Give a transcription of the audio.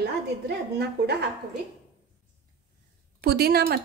ಅದಿದ್ದರೆ ಅದನ್ನ ಕೂಡ ಹಾಕ್ಕೊಳ್ಳಿ. ಪುದೀನ ಮತ್ತು.